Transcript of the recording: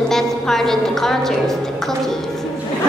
The best part of the concert is the cookies.